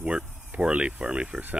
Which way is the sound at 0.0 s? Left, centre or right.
Right.